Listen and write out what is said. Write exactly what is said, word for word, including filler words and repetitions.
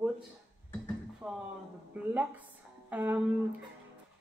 Wood for the blocks. Um,